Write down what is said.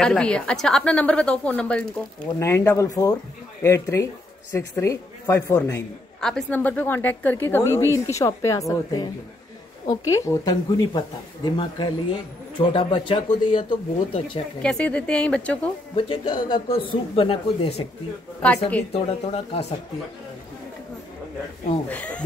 अरबी है। अच्छा, अपना नंबर बताओ, फोन नंबर इनको। वो 9448363549। आप इस नंबर पे कांटेक्ट करके कभी भी इनकी शॉप पे आ सकते हैं। ओके। वो तंकुनी पत्ता दिमाग के लिए, छोटा बच्चा को दिया तो बहुत अच्छा है। कैसे देते हैं ये बच्चों को? बच्चे का आपको सूप बना को दे सकती है, काट के। थोड़ा थोड़ा खा सकती है।